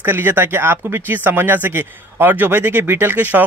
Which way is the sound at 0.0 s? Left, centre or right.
Right.